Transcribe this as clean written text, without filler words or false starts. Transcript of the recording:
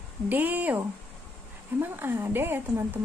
Deo. Emang ada ya teman-teman?